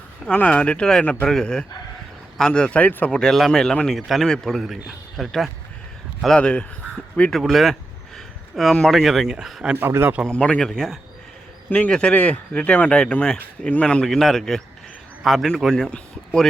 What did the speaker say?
ஆனால் ரிட்டையர் ஆகின பிறகு அந்த சைட் சப்போர்ட் எல்லாமே நீங்கள் தனிமைப்படுகிறீங்க. கரெக்டாக? அதாவது வீட்டுக்குள்ளே முடங்கிடுறீங்க, அப்படி தான் சொல்லணும், முடங்கிடுறீங்க. நீங்கள் சரி ரிட்டையர்மெண்ட் ஆகிட்டுமே, இனிமேல் நம்மளுக்கு என்ன இருக்குது அப்படின்னு கொஞ்சம் ஒரு.